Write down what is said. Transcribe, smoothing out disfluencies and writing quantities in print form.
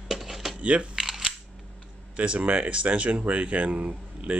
Yep, there's a Mac extension where you can lay